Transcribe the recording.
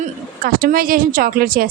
Customization chocolate చేస్తాం.